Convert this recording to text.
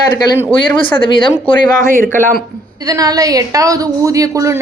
உயர்வு சதவீதம் குறைவாக இருக்கலாம். இதனால் எட்டாவது ஊதிய குழு.